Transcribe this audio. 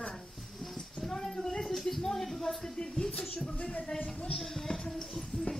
Шановне товариство, під ноги, будь ласка, дивіться, щоб ви, не дай Боже, не перечепили.